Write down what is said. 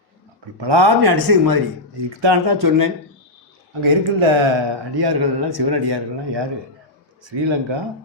அப்படி பலார்னு அடிச்சது மாதிரி. இதுக்குத்தான் தான் சொன்னேன். அங்கே இருக்கின்ற அடியார்கள்லாம் சிவனடியார்கள்லாம் யார்? ஸ்ரீலங்கா.